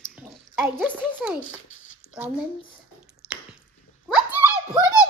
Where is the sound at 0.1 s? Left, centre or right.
Centre.